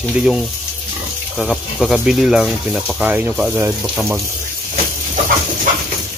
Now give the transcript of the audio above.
Hindi yung kakabili lang, pinapakain nyo kaagad, baka mag